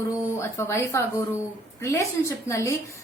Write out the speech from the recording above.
ಅಥವಾ wife ಆಗೋರು relationship ನಲ್ಲಿ.